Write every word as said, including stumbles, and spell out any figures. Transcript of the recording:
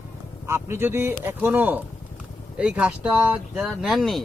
আপনি যদি এখনো এই ঘাসটা যারা নেননি।